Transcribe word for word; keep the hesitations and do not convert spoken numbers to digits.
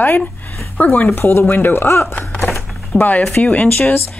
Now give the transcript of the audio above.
We're going to pull the window up by a few inches.